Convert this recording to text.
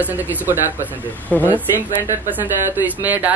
पसंद है, किसी को डार्क पसंद है। तो सेम पैटर्न पसंद आया तो इसमें डार्क।